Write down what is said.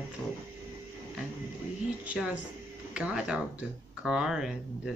And he just got out the car and